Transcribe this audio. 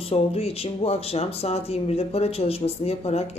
Olduğu için bu akşam saat 21'de para çalışmasını yaparak.